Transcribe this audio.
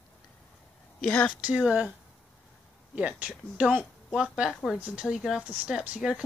You have to, don't walk backwards until you get off the steps. You got to come.